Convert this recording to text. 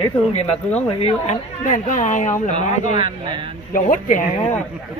Dễ thương vậy mà cứ có người yêu anh, mấy anh có ai không làm mai cho em? Trời hết chà.